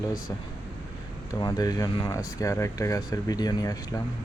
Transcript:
আছো? তোমাদের জন্য আজকে আরও একটা গাছের ভিডিও নিয়ে আসলাম।